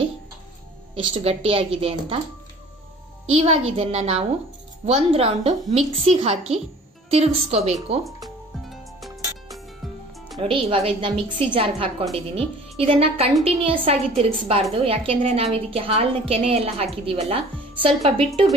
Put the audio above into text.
ಎಷ್ಟು ಗಟ್ಟಿಯಾಗಿದೆ ಅಂತ. ಇವಾಗ ಇದನ್ನ ನಾವು ಒಂದು ರೌಂಡ್ ಮಿಕ್ಸಿಗೆ ಹಾಕಿ ತಿರುಗಿಸ್ಕೋಬೇಕು. ನೋಡಿ, ಇವಾಗ ಇದನ್ನ ಮಿಕ್ಸಿ ಜಾರ್ಗೆ ಹಾಕೊಂಡಿದ್ದೀನಿ. ಇದನ್ನ ಕಂಟಿನ್ಯೂಸ್ ಆಗಿ ತಿರುಗಿಸಬಾರ್ದು, ಯಾಕೆಂದ್ರೆ ನಾವು ಇದಕ್ಕೆ ಹಾಲಿನ ಕೆನೆ ಎಲ್ಲ ಹಾಕಿದೀವಲ್ಲ, ಸ್ವಲ್ಪ ಬಿಟ್ಟು.